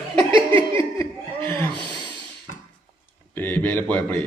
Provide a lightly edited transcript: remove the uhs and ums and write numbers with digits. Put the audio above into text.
ബേബിയിലെ പോയപ്പോഴേ.